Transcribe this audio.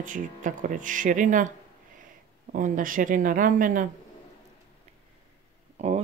Znači, tako reći širina, onda širina ramena.